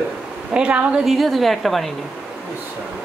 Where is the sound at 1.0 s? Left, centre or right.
Centre.